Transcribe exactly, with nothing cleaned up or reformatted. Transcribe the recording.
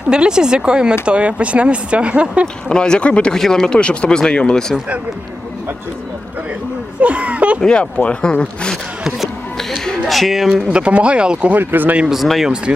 Дивлячись, з якою метою, почнемо з цього. Ну, а з якою би ти хотіла метою, щоб з тобою знайомилися? Я понял. Чи допомагає алкоголь при знайом- знайомстві?